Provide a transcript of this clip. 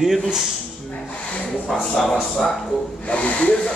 Queridos, vou passar o saco da limpeza.